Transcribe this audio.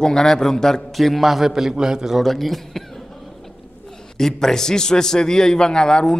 Con ganas de preguntar, ¿quién más ve películas de terror aquí? Y preciso ese día iban a dar